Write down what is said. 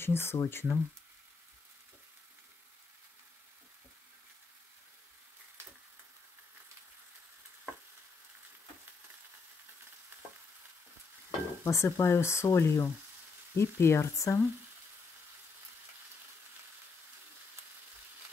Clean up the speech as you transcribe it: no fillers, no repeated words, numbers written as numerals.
Очень сочным. Посыпаю солью и перцем.